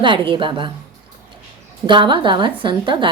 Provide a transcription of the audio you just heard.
गाडगेबाबा. गावागावात संत.